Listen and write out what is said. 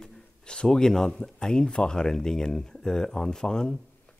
Sogenannten einfacheren Dingen anfangen.